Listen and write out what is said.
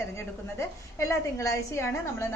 തിരഞ്ഞെടുക്കുന്നത്. എല്ലാ തിങ്കളാഴ്ചയാണ് നമ്മൾ.